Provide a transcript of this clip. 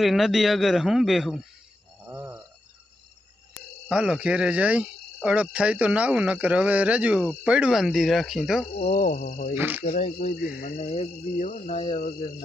નદી આગળ હું બેહું. હાલો ઘેરે જાય, અડપ થાય તો નાવું, નકર હવે રજુ પડવાની દી રાખી તો. ઓહો, એ કરાય કોઈ દી? મને એક દી હો નાયા વગર.